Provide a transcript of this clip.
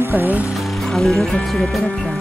창가에 바위를 거칠게 때렸다.